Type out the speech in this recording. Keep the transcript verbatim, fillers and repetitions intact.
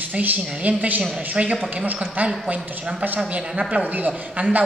Estoy sin aliento y sin resuello porque hemos contado el cuento, se lo han pasado bien, han aplaudido, han dado.